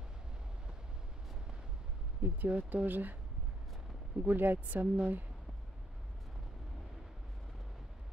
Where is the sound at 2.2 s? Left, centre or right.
Right.